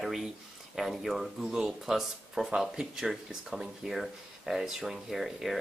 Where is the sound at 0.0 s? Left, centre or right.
Centre.